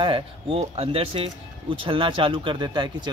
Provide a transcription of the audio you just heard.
है वो अंदर से उछलना चालू कर देता है कि चलो।